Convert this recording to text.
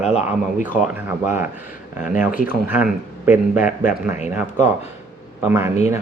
แล้วเราเอามาวิเคราะห์นะครับว่า แนวคิดของท่านเป็นแบบไหนนะครับ ก็ ประมาณนี้นะ